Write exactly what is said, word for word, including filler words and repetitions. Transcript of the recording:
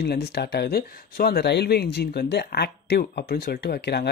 இன்ஜின்லேருந்து start ஆகுது. So அந்த railway இன்ஜினுக்கு வந்து ஆக்டிவ் அப்படின்னு சொல்லிட்டு வைக்கிறாங்க.